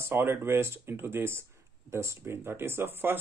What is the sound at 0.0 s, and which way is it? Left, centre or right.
Speech, right.